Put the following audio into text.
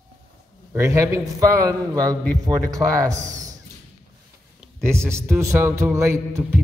We're having fun while before the class. This is too soon too late to.